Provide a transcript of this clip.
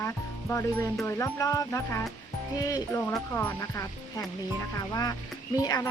บริเวณโดยรอบๆนะคะ ที่โรงละครนะคะแห่งนี้นะคะว่ามีอะไร